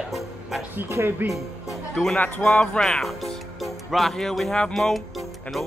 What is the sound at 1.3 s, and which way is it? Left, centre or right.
Speech, centre.